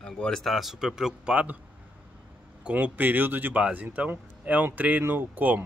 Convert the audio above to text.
Agora está super preocupado com o período de base. Então é um treino como?